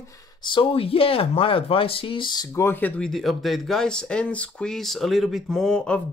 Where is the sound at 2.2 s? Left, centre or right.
Left.